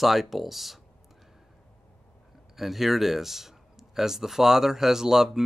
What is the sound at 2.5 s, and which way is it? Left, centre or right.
Speech, centre.